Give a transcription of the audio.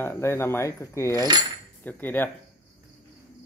Đây là máy cực kỳ ấy, cực kỳ đẹp.